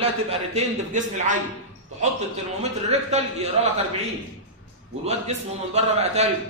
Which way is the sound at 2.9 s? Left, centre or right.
Centre.